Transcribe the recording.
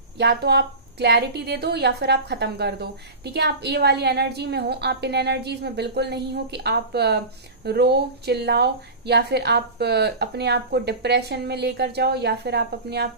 या तो आप क्लैरिटी दे दो या फिर आप खत्म कर दो, ठीक है। आप ये वाली एनर्जी में हो, आप इन एनर्जीज में बिल्कुल नहीं हो कि आप रो चिल्लाओ या फिर आप अपने आप को डिप्रेशन में लेकर जाओ या फिर आप अपने आप।